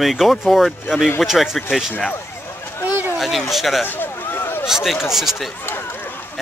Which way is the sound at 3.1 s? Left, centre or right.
Centre.